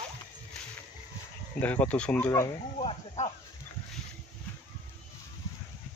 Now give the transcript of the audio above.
দেখো কত সুন্দর হবে।